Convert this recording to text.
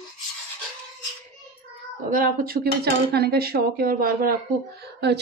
तो अगर आपको छुके हुए चावल खाने का शौक है और बार बार आपको।